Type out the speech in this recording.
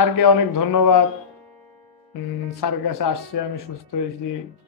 স্যারকে অনেক ধন্যবাদ। স্যারের কাছে আসছি, আমি সুস্থ হয়েছি।